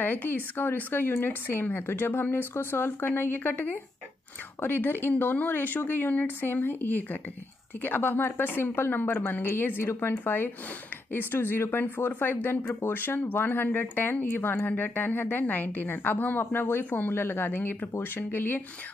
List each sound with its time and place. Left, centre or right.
0.0 s a woman's voice: left